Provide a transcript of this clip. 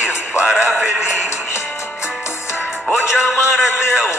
Fará feliz. Vou te amar até o